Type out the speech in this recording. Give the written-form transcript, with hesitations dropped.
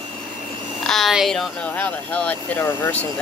I don't know how the hell I'd fit a reversing